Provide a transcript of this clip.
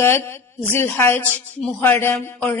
Zilhajj, Muharram और।